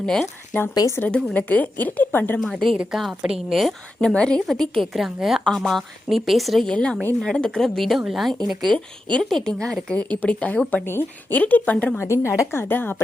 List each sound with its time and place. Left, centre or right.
0.0 s speech: centre
0.7 s speech: left
0.9 s a woman's voice: centre
2.4 s a woman's voice: centre
4.0 s a woman's voice: centre
8.7 s speech: centre
10.8 s a woman's voice: left
11.9 s a woman's voice: left